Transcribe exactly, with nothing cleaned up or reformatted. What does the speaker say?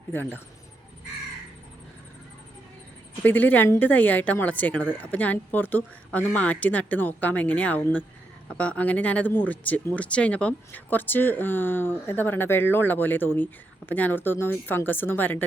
ഇത് കണ്ടോ? അപ്പോൾ ഇതിൽ രണ്ട് തൈയായിട്ടാണ് മുളച്ചേക്കണത്. അപ്പോൾ ഞാൻ പുറത്തു അതൊന്ന് മാറ്റി നട്ട് നോക്കാം എങ്ങനെയാവുമെന്ന്. അപ്പോൾ അങ്ങനെ ഞാനത് മുറിച്ച് മുറിച്ച് കഴിഞ്ഞപ്പം കുറച്ച് എന്താ പറയുക, വെള്ളമുള്ള പോലെ തോന്നി. അപ്പോൾ ഞാൻ ഓർത്തൊന്നും ഫംഗസ് ഒന്നും വരണ്ട.